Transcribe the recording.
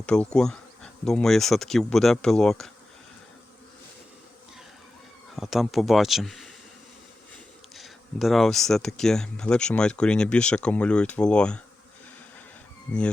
Пилку. Думаю, садків буде пилок. А там побачимо. Дерева все-таки глибше мають коріння, більше акумулюють вологи, ніж.